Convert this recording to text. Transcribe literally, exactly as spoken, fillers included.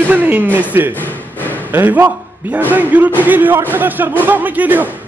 De neyin nesi? Eyvah, bir yerden gürültü geliyor arkadaşlar. Buradan mı geliyor?